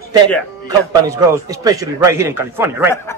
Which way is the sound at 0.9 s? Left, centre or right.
Centre.